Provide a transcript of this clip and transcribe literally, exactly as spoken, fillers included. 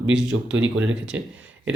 বিষ যোগ তৈরি করে রেখেছে। এটা।